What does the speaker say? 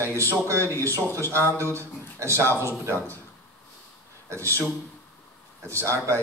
Zijn je sokken die je 's ochtends aandoet en 's avonds bedankt. Het is soep, het is aardbeien.